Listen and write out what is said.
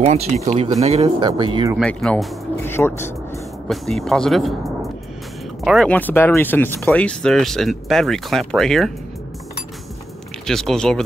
Want to, you can leave the negative, that way you make no short with the positive. All right, once the battery is in its place, there's a battery clamp right here. It just goes over